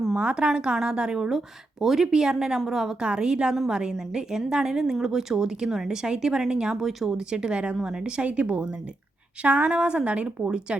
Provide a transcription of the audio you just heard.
മാത്രമാണ് കാണാതെ അറിയുള്ളൂ, ഒരു PR-ന്റെ നമ്പറും അവൾക്ക് അറിയില്ല എന്നും പറയുന്നുണ്ട്. എന്താണേലും നിങ്ങൾ പോയി ചോദിക്കുന്നുണ്ട്. ശൈത്യ പറയുന്നുണ്ട് ഞാൻ പോയി ചോദിച്ചിട്ട് വരാമെന്ന് പറഞ്ഞിട്ട് ശൈത്യ പോകുന്നുണ്ട്. ഷാനവാസ് എന്താണെങ്കിലും പൊളിച്ചടി.